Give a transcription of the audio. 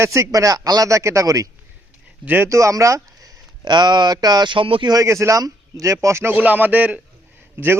Basic মানে আলাদা category. যেহেতু আমরা একটা সম্মুখীন হয়ে গেছিলাম যে প্রশ্নগুলো আমাদের।